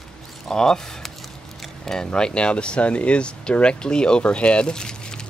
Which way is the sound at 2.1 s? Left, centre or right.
Left.